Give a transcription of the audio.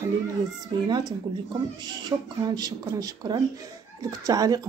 خليو لي الزوينة. تنقول لكم شكرا شكرا شكرا. دوك التعاليق.